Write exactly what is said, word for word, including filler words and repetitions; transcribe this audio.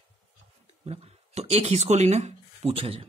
બરાબર? તો એ ખિસકોલીને પૂછે છે.